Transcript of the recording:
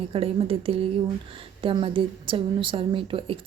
कढईमध्ये तेल घेऊन त्यामध्ये चवीनुसार मीठ व एक.